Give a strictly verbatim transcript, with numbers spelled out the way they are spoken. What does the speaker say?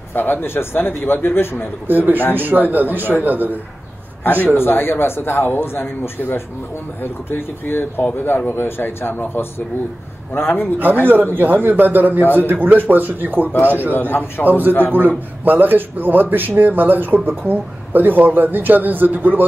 فقط نشستن دیگه، باید بیاره بشونه هلیکوپتر. بشونه، هیچ راهی نداره، هیچ راهی نداره. همین مثلا اگر وسط هوا و زمین مشکل باشه، اون هلیکوپتری که توی پاوه در واقع شهید چمران خواسته بود، اونم همین بود. همین دارم می‌گم، همین من دارم می‌گم ضد گولش باعث شد این کشته شد. همون ضد گوله ملخش اومد بشینه، ملخش خورد به کوه، بعدی hard landing کرد، این ضد گوله.